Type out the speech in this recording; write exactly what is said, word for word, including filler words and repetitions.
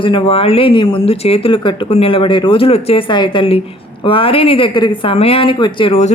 వాళ్ళే నీ ముందు చేతులు కట్టుకుని నిలబడే రోజులు వచ్చేసాయి తల్లి. వారే నీ దగ్గరికి సమయానికి వచ్చే రోజులు.